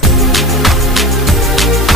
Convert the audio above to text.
(no speech)